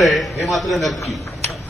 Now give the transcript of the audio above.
आहे हे मात्र नक्की.